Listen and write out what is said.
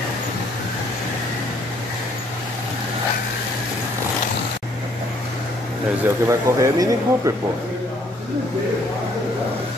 Mas é o que vai correr é Mini Cooper, pô.